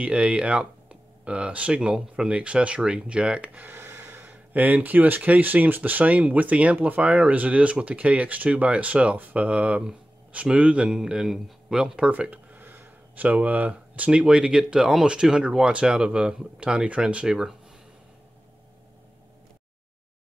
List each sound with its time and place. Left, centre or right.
0.0 s speech: centre